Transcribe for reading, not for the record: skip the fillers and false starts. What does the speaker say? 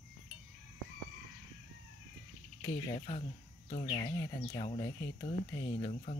Khi rải phân, tôi rải ngay thành chậu để khi tưới thì lượng phân.